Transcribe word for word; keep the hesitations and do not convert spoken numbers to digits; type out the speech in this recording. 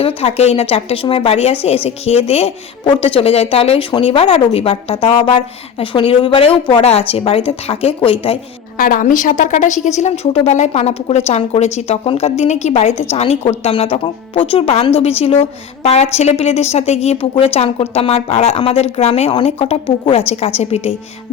তো থাকেই না, চারটের সময় বাড়ি আসে, এসে খেয়ে দিয়ে পড়তে চলে যায়। তাহলে ওই শনিবার আর রবিবারটা, তাও আবার শনি রবিবারেও পড়া আছে, বাড়িতে থাকে কই তাই। আর আমি সাঁতার কাটা শিখেছিলাম ছোটোবেলায়, পানাপুকুরে চান করেছি। তখনকার দিনে কি বাড়িতে চানই করতাম না, তখন প্রচুর বান্ধবী ছিল, পাড়ার ছেলেপিলেদের সাথে গিয়ে পুকুরে চান করতাম। আর পাড়া আমাদের গ্রামে অনেক কটা পুকুর আছে কাছে পিঠেই।